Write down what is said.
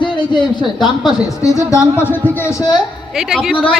এই যে ডান পাশে, স্টেজের ডান পাশে থেকে এসে এইটা গিফট। আপনারা।